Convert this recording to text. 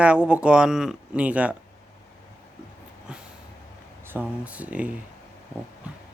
ค่าอุปกรณ์นี่ก็ 2 4 6